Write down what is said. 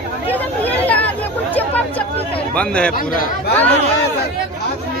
एकदम भीड़ लगा दिया, कुछ चप्पा चप्पी। बंद है पूरा।